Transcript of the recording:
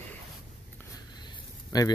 Maybe.